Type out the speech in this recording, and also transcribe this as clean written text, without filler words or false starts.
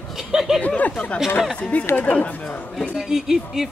Don't talk about the same Because if.